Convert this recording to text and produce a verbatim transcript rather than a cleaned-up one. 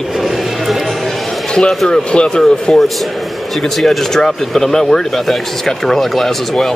Plethora, plethora of ports. As you can see, I just dropped it, but I'm not worried about that because it's got Gorilla Glass as well.